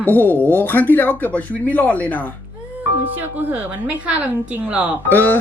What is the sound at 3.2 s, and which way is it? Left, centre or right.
A woman's voice, centre.